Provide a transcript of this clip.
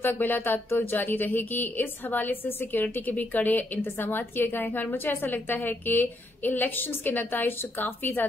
तक बिला तात्तुल जारी रहेगी। इस हवाले से सिक्योरिटी के भी कड़े इंतजाम किए गए हैं और मुझे ऐसा लगता है कि इलेक्शंस के नताइज काफी ज्यादा।